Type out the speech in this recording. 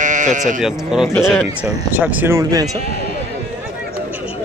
ثلاثة ديال الذكور وثلاثة ديال النساء. شحال كتير لهم البيع انت؟